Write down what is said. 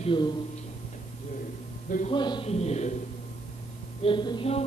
The question is, if the